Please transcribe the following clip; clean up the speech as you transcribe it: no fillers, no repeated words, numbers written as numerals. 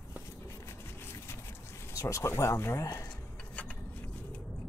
Sorry, it's quite wet under it.